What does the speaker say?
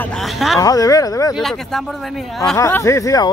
Ajá, de veras, de veras. Y las que están por venir. Ajá, sí, sí, ahora.